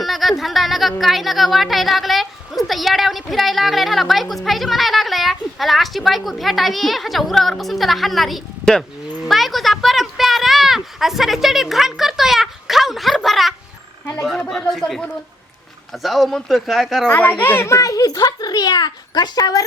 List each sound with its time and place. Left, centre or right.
0.0 s speech: centre
9.2 s a sound: centre
14.5 s speech: centre
16.0 s speech: centre
17.1 s a child's voice: left
17.7 s speech: left